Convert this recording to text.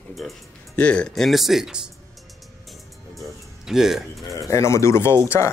I got you. Yeah, in the 6. I got you. Yeah. And I'm gonna do the Vogue tie.